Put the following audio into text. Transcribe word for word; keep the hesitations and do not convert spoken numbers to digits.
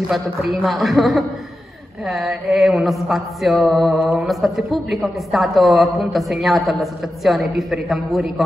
Anticipato prima, eh, è uno spazio, uno spazio pubblico che è stato appunto assegnato all'associazione Pifferi Tamburi.